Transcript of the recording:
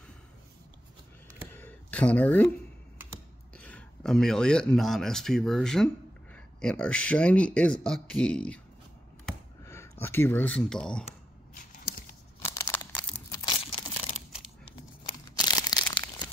Kanaru, Amelia, non-SP version, and our shiny is Aki. Aki Rosenthal.